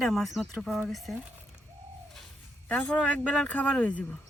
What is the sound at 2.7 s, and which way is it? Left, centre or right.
Speech, centre.